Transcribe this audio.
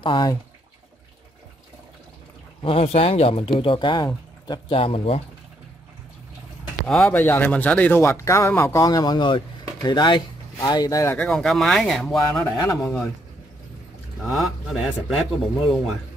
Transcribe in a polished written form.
Tay. Sáng giờ mình chưa cho cá ăn, chắc cha mình quá. Đó, bây giờ thì mình sẽ đi thu hoạch cá bảy màu con nha mọi người. Thì đây là cái con cá mái ngày hôm qua nó đẻ nè mọi người. Đó, nó đẻ sẹp lép cái bụng nó luôn rồi.